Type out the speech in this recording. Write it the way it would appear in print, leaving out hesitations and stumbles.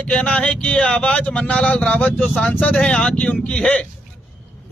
कहना है कि ये आवाज मन्नालाल रावत जो सांसद हैं यहाँ की, उनकी है।